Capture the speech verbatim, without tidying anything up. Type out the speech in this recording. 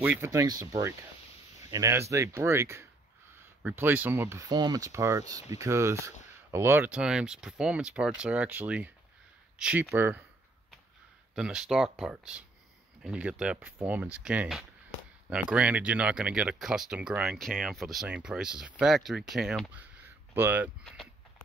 Wait for things to break. And as they break, replace them with performance parts, because a lot of times performance parts are actually cheaper than the stock parts, and you get that performance gain. Now, granted, you're not gonna get a custom grind cam for the same price as a factory cam, but